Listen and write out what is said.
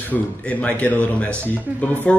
Food. It might get a little messy. But before